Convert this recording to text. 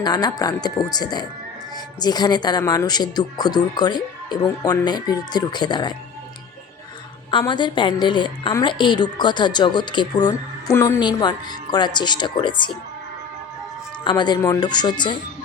নানা প্রান্তে পৌঁছে দেয়, যেখানে তারা মানুষের দুঃখ দূর করে এবং অন্যায়ের বিরুদ্ধে রুখে দাঁড়ায়। আমাদের প্যান্ডেলে আমরা এই রূপকথার জগৎকে পুনর্নির্মাণ করার চেষ্টা করেছি। আমাদের মণ্ডপসজ্জায়।